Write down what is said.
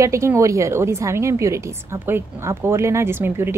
Are taking ore here, ore is having impurities. आपको ore लेना है जिसमें impurities.